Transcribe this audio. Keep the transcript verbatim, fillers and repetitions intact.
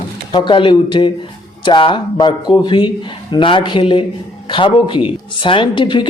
সকালে উঠে চা বা কফি না খেলে খাবো কি? সায়েন্টিফিক।